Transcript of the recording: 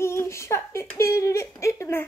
Shark.